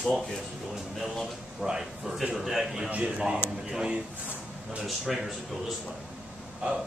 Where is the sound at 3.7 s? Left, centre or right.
Centre.